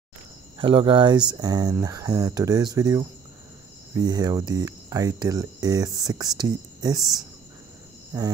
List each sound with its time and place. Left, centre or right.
0.6 s speech: right
8.1 s speech: centre